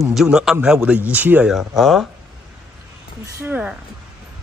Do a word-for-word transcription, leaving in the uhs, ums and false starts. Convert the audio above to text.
你就能安排我的一切呀？啊？不是。